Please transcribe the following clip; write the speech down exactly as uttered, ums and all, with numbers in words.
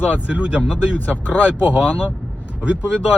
Людям надаються вкрай погано. Відповідальність.